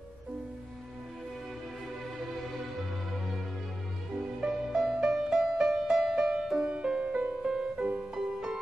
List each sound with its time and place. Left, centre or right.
4.4 s music: centre